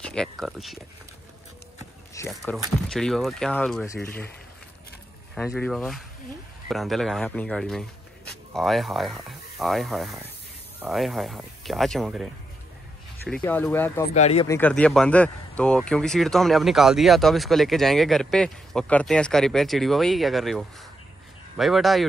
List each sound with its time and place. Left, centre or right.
0.1 s speech: centre
2.1 s speech: centre
5.3 s speech: centre
13.3 s speech: centre
14.1 s speech: left
14.5 s speech: centre